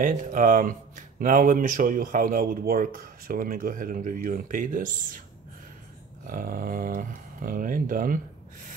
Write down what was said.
Now let me show you how that would work. So let me go ahead and review and pay this. All right, done.